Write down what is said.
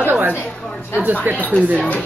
Otherwise, we'll just get the food and.